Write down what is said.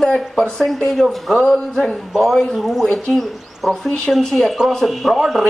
That percentage of girls and boys who achieve proficiency across a broad